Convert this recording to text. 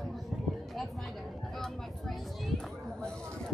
That's my dad. My friend.